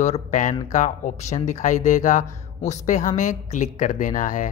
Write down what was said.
और पैन का ऑप्शन दिखाई देगा, उस पर हमें क्लिक कर देना है।